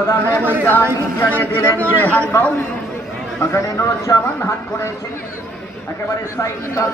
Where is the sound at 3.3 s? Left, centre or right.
Left.